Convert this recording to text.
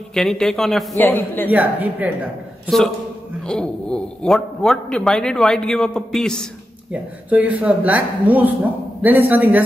Can he take on f4? Yeah, he played. Yeah, he played that. So why did white give up a piece? Yeah. So if black moves, no, then it's nothing. Just